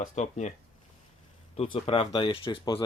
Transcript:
Stopnie. Tu co prawda jeszcze jest poza.